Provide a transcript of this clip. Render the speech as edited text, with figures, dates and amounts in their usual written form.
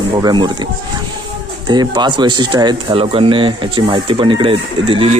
भव्य मूर्ती. ते हे पाच वैशिष्ट्य आहेत. ह्या लोकांनी याची माहिती पण इकडे दिलेली.